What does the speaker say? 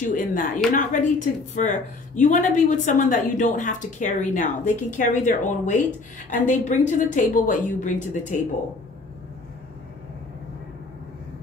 You in that. You're not ready you want to be with someone that you don't have to carry now. They can carry their own weight and they bring to the table what you bring to the table.